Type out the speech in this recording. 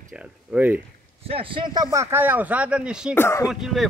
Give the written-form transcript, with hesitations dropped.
Oi. 60 bacalhauzadas de 5 contos de.